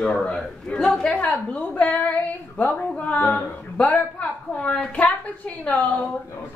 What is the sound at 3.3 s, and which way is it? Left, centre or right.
A woman's voice, left.